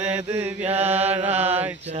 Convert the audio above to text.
വ്യാഴാഴ്ച.